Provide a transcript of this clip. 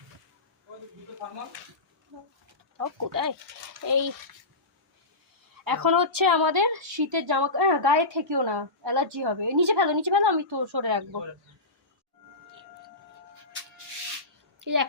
সব কোথায়? এই এখন হচ্ছে আমাদের শীতের জামা, হ্যাঁ, গায়ে থেকেও না, অ্যালার্জি হবে। নিচে ফেলো, নিচে ফেলো, আমি তো সরে রাখবো। এই।